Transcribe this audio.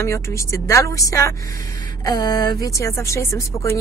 Oczywiście Dalusia. Wiecie, ja zawsze jestem spokojniejsza.